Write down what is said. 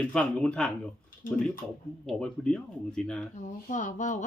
ฟังอยู่หนทางอยู่ เพิ่นเฮ็ดบอกไปผู้เดียวจังซี่นะ โอ้ พ่อเว้า